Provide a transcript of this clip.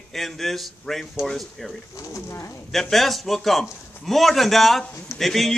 in this rainforest area. The best will come. More than that, they've been